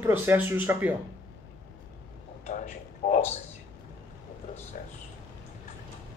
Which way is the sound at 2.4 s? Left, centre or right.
Left.